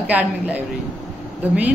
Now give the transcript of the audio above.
Academic library. The main